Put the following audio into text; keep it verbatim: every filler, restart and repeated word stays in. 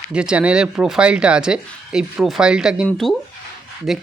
যে চ্যানেলের প্রোফাইলটা আছে, এই প্রোফাইলটা কিন্তু।